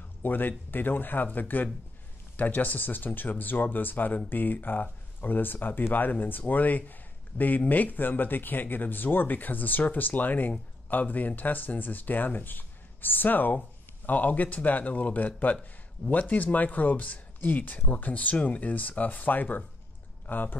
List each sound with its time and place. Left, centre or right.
0.2 s speech: left